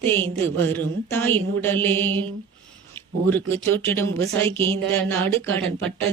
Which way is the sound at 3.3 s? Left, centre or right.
Centre.